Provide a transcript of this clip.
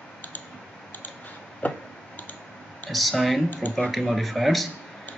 Assign property modifiers.